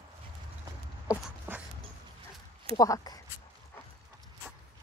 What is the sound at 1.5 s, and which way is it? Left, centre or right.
Dog, centre.